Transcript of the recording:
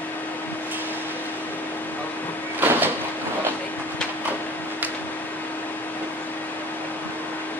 (no speech)